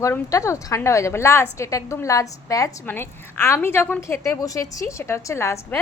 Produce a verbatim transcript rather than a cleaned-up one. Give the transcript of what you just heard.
গরমটা তো ঠান্ডা হয়ে যাবে। লাস্ট, এটা একদম লাস্ট ব্যাচ, মানে আমি যখন খেতে বসেছি সেটা হচ্ছে লাস্ট ব্যাচ।